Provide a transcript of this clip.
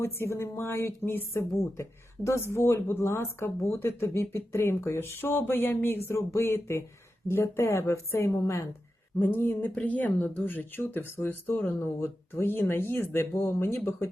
Емоції, вони мають місце бути. Дозволь, будь ласка, бути тобі підтримкою. Що би я міг зробити для тебе в цей момент? Мені неприємно дуже чути в свою сторону от твої наїзди, бо мені би